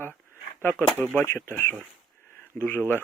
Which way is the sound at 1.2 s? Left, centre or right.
Left.